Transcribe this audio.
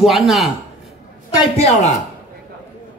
员啦，代表啦。